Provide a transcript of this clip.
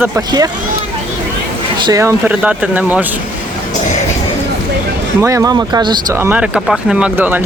Запахи, що я вам передати не можу. Моя мама каже, що Америка пахне Макдональдс.